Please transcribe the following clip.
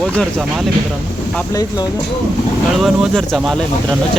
ओझरचा माल आहे मित्रांनो. आपल्या इथला ओझर, कळवण ओझरचा माल आहे मित्रांनो.